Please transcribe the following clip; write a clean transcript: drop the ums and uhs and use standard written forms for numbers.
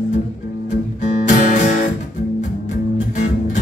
(no speech)